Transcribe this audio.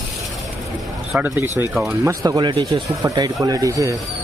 3751. મસ્ત ક્વોલિટી છે, super tight quality છે.